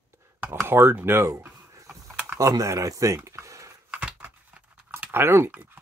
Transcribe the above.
A hard no on that, I think. I don't.